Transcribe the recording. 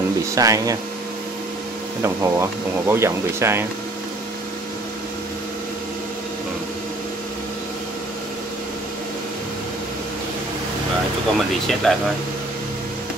Bị sai nha, cái đồng hồ báo dòng bị sai. Ừ. Rồi chúng con mình reset lại thôi.